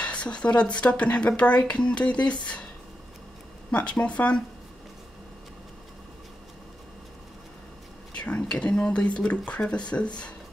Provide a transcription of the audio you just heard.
So I thought I'd stop and have a break and do this. Much more fun. Try and get in all these little crevices.